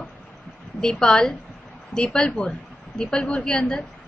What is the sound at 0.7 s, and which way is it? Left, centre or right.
A woman's voice, centre.